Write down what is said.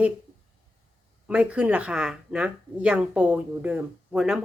ไม่ขึ้นราคานะ ยังโปรอยู่เดิมหัวน้ำ